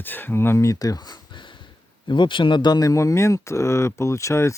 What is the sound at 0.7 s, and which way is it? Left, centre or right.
Speech, left.